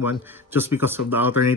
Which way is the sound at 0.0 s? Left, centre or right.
Centre.